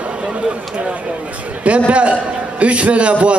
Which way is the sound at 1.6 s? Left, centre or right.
Right.